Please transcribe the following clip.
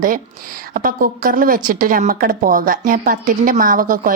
അപ്പോൾ കുക്കറിൽ വെച്ചിട്ട് നമുക്കവിടെ പോകാം. ഞാൻ പത്തിരിന്റെ മാവൊക്കെ.